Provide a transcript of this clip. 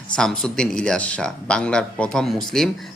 শামসুদ্দিন ইলিয়াস শাহ, বাংলার প্রথম মুসলিম।